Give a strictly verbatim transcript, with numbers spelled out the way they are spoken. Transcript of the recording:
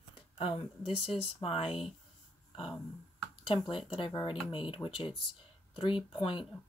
Um, this is my um, template that I've already made, which is three point.